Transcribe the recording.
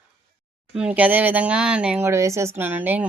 ఇంక అదే విధంగా నేను కూడా వేసేసుకున్నానండి.